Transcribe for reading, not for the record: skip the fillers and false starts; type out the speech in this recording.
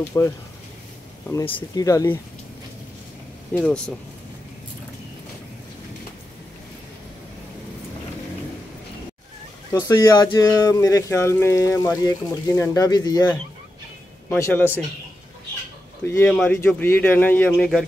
ऊपर हमने सिरकी डाली। ये दोस्तों ये आज मेरे ख्याल में हमारी एक मुर्गी ने अंडा भी दिया है माशाल्लाह से। तो ये हमारी जो ब्रीड है ना, ये हमने घर।